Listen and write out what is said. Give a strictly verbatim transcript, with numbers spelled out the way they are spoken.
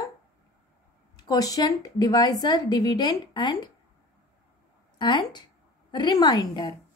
Quotient, divisor, dividend and and remainder.